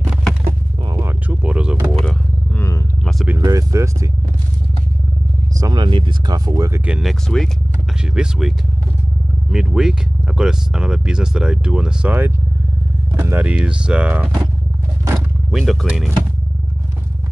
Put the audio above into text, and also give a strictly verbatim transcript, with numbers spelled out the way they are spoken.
Oh wow, two bottles of water. Hmm, must have been very thirsty. So I'm gonna need this car for work again next week. Actually this week, midweek. I've got a, another business that I do on the side, and that is uh, window cleaning.